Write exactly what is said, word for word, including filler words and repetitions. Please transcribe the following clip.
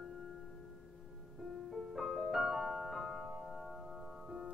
(no speech)